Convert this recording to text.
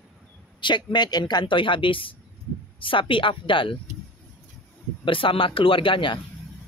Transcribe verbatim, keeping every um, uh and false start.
Checkmate and kantoi habis Shafie Apdal bersama keluarganya.